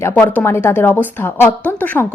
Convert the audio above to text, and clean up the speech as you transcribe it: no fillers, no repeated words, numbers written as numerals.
বর্তমানে তাদের অবস্থা অত্যন্ত সংকট।